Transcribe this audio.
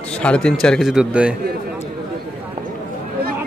3.5-4 KG দুধ দেয়।